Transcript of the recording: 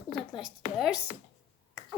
Uzaklaştırıyoruz.